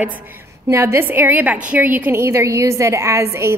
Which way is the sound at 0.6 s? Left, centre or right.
Right.